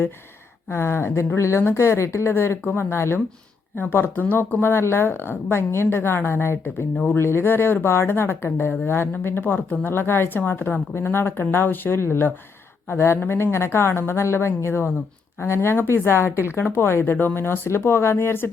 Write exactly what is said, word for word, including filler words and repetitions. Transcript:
ഇതിന്റെ ഉള്ളിലൊന്നും കയറിയിട്ടില്ല ഇതുവരെക്കും. എന്നാലും പുറത്തുനിന്ന് നോക്കുമ്പോൾ നല്ല ഭംഗിയുണ്ട് കാണാനായിട്ട്. പിന്നെ ഉള്ളിൽ കയറിയാൽ ഒരുപാട് നടക്കണ്ടേ, അത് കാരണം പിന്നെ പുറത്തുനിന്നുള്ള കാഴ്ച മാത്രം, നമുക്ക് പിന്നെ നടക്കേണ്ട ആവശ്യമില്ലല്ലോ. അത് കാരണം പിന്നെ ഇങ്ങനെ കാണുമ്പോൾ നല്ല ഭംഗി തോന്നും. അങ്ങനെ ഞങ്ങൾ പിസ്സ ഹട്ടിലേക്കാണ് പോയത്. ഡൊമിനോസിൽ പോകാമെന്ന് വിചാരിച്ചിട്ട്.